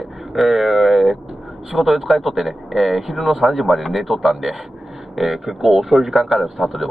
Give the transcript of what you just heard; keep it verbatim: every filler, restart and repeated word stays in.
えー、仕事で疲れとってね、えー、昼のさんじまで寝とったんで、えー、結構遅い時間からのスタートで。